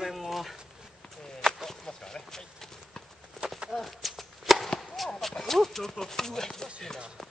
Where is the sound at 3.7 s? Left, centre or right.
Centre.